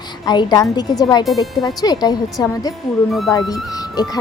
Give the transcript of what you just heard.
আর এই ডান দিকে যে বাড়িটা দেখতে পাচ্ছ, এটাই হচ্ছে আমাদের পুরনো বাড়ি। এখানে।